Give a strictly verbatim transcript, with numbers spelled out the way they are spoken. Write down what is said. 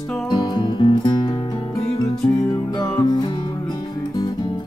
Storm, blive tvivl og kulde kvit.